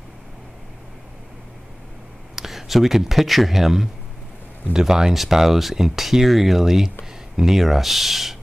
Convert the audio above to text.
So we can picture him, the divine spouse, interiorly near us.